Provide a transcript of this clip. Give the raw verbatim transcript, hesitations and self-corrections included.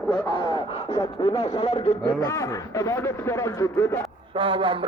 সব গুনাহ ছাড়ার যোগ্যতা, ইবাদত করার যোগ্যতা সব আমরা।